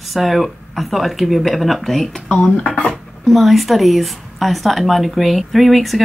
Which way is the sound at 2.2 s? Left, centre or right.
Centre.